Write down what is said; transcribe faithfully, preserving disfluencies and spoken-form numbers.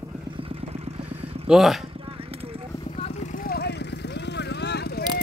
โอ้ย